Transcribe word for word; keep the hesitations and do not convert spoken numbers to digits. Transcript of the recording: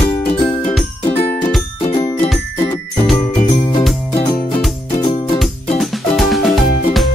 (no speech)